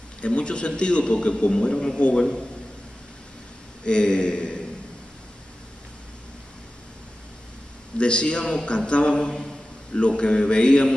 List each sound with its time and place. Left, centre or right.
0.2 s a man's voice: left
3.8 s a man's voice: left
8.0 s a man's voice: left